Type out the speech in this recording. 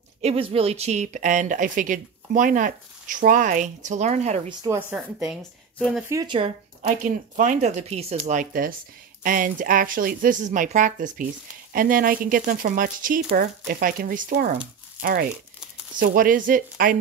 It was really cheap, and I figured, why not try to learn how to restore certain things so in the future I can find other pieces like this. And actually, this is my practice piece. And then I can get them for much cheaper if I can restore them. All right. So what is it?